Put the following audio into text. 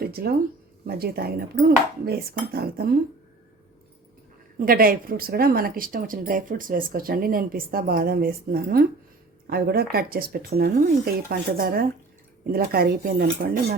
ఫ్రిడ్జ్లో మజ్జిగ తాగినప్పుడు వేసుకొని తాగుతాము. ఇంకా డ్రై ఫ్రూట్స్ కూడా మనకి ఇష్టం వచ్చిన డ్రై ఫ్రూట్స్ వేసుకోవచ్చండి. నేను పిస్తా, బాదం వేస్తున్నాను. అవి కూడా కట్ చేసి పెట్టుకున్నాను. ఇంకా ఈ పంచదార ఇందులో కరిగిపోయింది అనుకోండి.